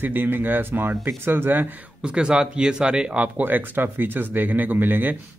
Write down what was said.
Dimming है, smart pixels हैं, उसके साथ ये सारे आपको एक्स्ट्रा फीचर्स देखने को मिलेंगे।